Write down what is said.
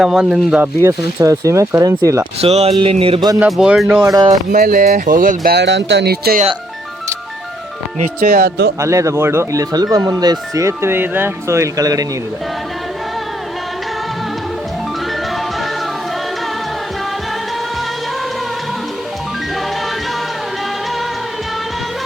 ನಿಂದ BSNL ಸೀಮೆ currency ಇಲ್ಲ. ಸೊ ಅಲ್ಲಿ ನಿರ್ಬಂಧ ಬೋರ್ಡ್ ನೋಡಾದ್ಮೇಲೆ ಹೋಗೋದು ಬೇಡ ಅಂತ ನಿಶ್ಚಯ ಆಯ್ತು. ಅಲ್ಲೇ ಇದೆ ಬೋರ್ಡು. ಇಲ್ಲಿ ಸ್ವಲ್ಪ ಮುಂದೆ ಸೇತುವೆ ಇದೆ. ಸೊ ಇಲ್ಲಿ ಕೆಳಗಡೆ ನೀರಿದೆ.